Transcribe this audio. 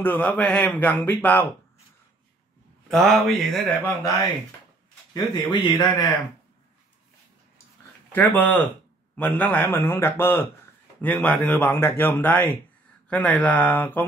Đường ở Bethlehem gần biết bao. Đó, quý vị thấy đẹp không? Đây, giới thiệu quý vị đây nè. Trái bơ, mình đáng lẽ mình không đặt bơ, nhưng mà người bạn đặt giùm đây. Cái này là con.